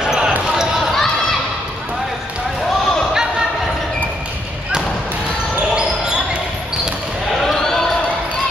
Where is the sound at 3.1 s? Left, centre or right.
Centre.